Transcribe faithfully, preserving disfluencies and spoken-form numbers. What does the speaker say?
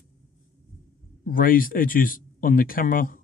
Raised edges on the camera.